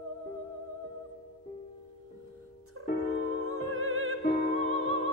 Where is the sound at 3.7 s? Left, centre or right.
Right.